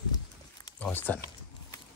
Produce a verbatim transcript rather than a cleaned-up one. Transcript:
อ๋อสั่น